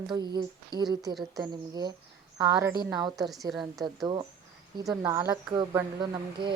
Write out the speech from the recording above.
ಈ ರೀತಿ ಇರುತ್ತೆ ನಿಮಗೆ. 6 ಅಡಿ ನಾವು ತರಿಸಿರೋಂಥದ್ದು. ಇದು 4 ಬಂಡ್ಲು ನಮಗೆ.